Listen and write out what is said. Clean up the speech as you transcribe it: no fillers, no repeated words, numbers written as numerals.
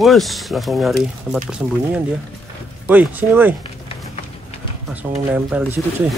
Wus, langsung nyari tempat persembunyian dia. Woi, sini woi. Langsung nempel di situ cuy.